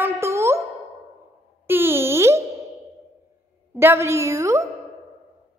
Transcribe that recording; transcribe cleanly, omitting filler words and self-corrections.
To T W.